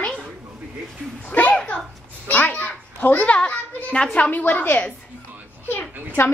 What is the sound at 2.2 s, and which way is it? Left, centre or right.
A child's voice, left.